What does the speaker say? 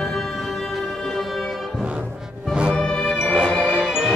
(no speech)